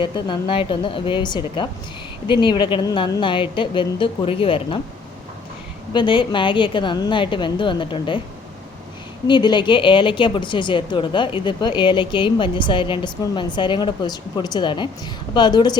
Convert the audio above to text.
ചേർത്ത് നന്നായിട്ടൊന്ന് വേവിച്ചെടുക്കാം. ഇതിനി ഇവിടെ കിടന്ന് നന്നായിട്ട് വെന്ത് കുറുകി വരണം. ഇപ്പം ദേ മാഗിയൊക്കെ നന്നായിട്ട് വെന്ത് വന്നിട്ടുണ്ട്. ഇനി ഇതിലേക്ക് ഏലക്ക പൊടിച്ച് ചേർത്ത് കൊടുക്കുക. ഇതിപ്പോൾ ഏലക്കയും പഞ്ചസാര 2 സ്പൂൺ പഞ്ചസാരയും കൂടെ പൊടിച്ചതാണ്. അപ്പോൾ അതുകൂടെ.